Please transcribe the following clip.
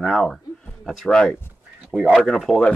Hour. That's right. We are going to pull that.